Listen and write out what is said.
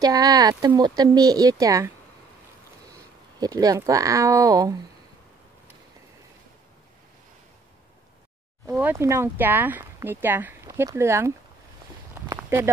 จ้า ตะมุตะมิอยู่จ้ะ เห็ดเหลืองก็เอา โอ้ย พี่น้องจ้า นี่จ้ะ เห็ดเหลือง แต่ด